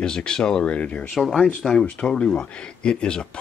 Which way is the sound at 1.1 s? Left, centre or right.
Centre.